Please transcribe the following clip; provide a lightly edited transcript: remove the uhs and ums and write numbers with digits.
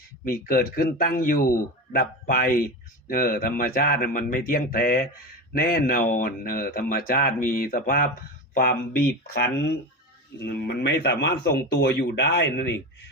มีเกิดขึ้นตั้งอยู่ดับไป ธรรมชาติมันไม่เที่ยงแท้แน่นอนธรรมชาติมีสภาพความบีบคั้น มันไม่สามารถทรงตัวอยู่ได้นั่นเอง